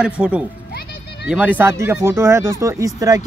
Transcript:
Photo, ये हमारी साथी का फोटो है दोस्तों। इस तरह।